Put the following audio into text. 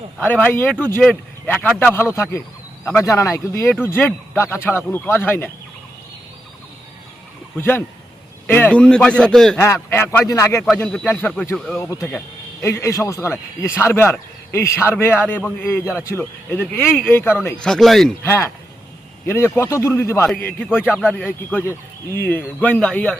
আরে ভাই, A to Z এক আড্ডা ভালো থাকে আমরা জানা নাই, কিন্তু A to Z টাকা ছাড়া কোনো কাজ হয় না, বুঝছেন? দুর্নীতির সাথে। হ্যাঁ, কয়দিন আগে কয়জনকে ট্রান্সফার করেছে ওপর থেকে, এই সমস্ত কারণে। এই যে সার্ভেয়ার, এই সার্ভেয়ার এবং এই যারা ছিল এদেরকে এই কারণেই। সাকলাইন। হ্যাঁ, এরা যে কত দুর্নীতি কি কয়েছে আপনার, কি কয়েছে গোয়েন্দা।